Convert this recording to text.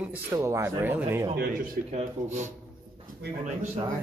There's still a live rail in here. Yeah, just be careful though. On each side.